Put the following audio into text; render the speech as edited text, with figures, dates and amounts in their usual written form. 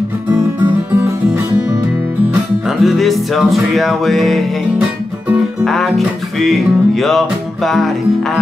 Under this tall tree I wait. I can feel your body.